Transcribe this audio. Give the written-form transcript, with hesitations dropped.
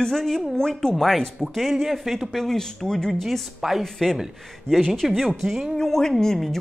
E muito mais, porque ele é feito pelo estúdio de Spy Family. E a gente viu que em um anime de